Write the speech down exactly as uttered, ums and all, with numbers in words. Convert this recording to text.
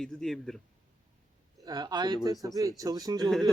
Diyebilirim. E, A Y T tabii çalışınca oluyor.